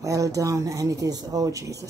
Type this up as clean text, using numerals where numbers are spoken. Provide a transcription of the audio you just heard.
Well done, and it is, oh Jesus.